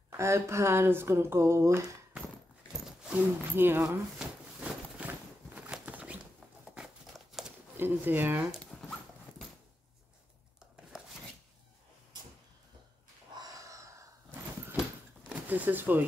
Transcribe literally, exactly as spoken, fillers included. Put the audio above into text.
iPad is gonna go in here, in there. This is for